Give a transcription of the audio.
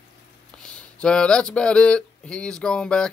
So that's about it. He's going back.